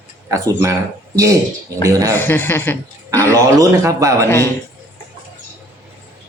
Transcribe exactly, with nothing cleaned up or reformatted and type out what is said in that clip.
ถ้าสุดมาเย่อย่างเดียวนะครับ อ่ารอลุ้นนะครับว่าวันนี้